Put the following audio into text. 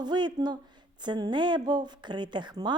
Видно, це небо, вкрите хмарами.